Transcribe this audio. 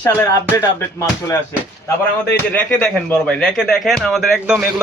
সালের update update মাল চলে আসে। তারপর আমাদের এই যে র্যাকে দেখেন বড় ভাই, র্যাকে দেখেন আমাদের একদম এগুলো।